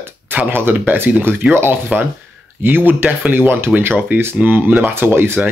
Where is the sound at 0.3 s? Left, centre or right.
Right.